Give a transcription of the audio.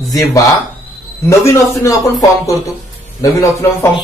जेव्हा नवीन ऑप्सोनिन आपण फॉर्म करतो. नवीन ऑप्सोनिन फॉर्म.